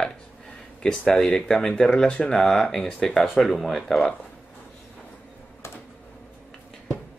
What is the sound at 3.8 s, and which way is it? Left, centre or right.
Speech, centre.